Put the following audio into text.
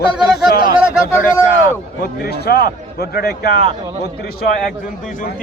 3200, 3200, 3200, 3200, একজন, দুইজন।